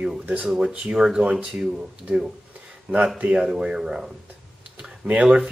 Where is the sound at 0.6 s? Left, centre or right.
Right.